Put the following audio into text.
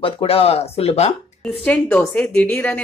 ಕೂಡ ಸುಲಭ. ಇನ್ಸ್ಟೆಂಟ್ ದೋಸೆ ದಿಢೀರನೆ.